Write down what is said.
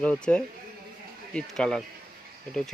এটা হচ্ছে ইট কালার, এটা হচ্ছে।